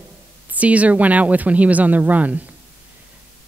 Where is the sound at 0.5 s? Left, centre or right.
Right.